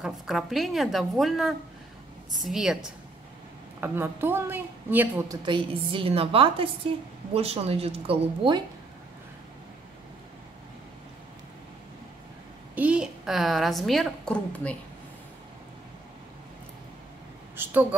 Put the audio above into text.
Вкрапления довольно, цвет однотонный, нет вот этой зеленоватости, больше он идет в голубой. И размер крупный. Что